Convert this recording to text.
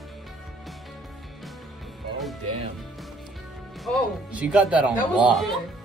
Oh, damn. Oh. She got that on lock.